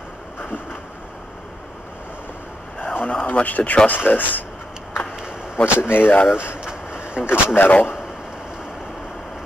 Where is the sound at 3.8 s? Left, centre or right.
Left.